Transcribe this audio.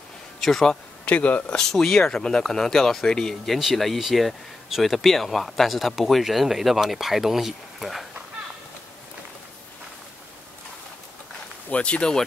就是说这个树叶什么的可能掉到水里，引起了一些所谓的变化，但是它不会人为的往里排东西啊。我记得我。